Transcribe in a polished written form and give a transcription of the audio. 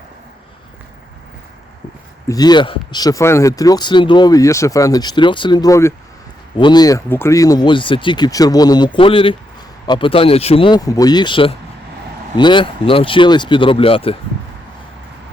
Є шифенги трьохциліндрові, є шифенги чотирьохциліндрові. Вони в Україну возяться тільки в червоному кольорі. А питання чому? Бо їх ще не навчились підробляти.